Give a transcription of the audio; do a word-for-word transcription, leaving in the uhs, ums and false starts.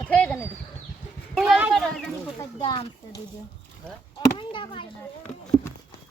খেয়ে জানে। কোথায় দাম।